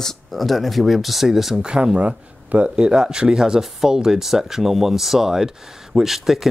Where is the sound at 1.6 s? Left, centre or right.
Centre.